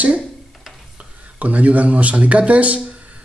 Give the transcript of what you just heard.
Con ayuda de unos alicates.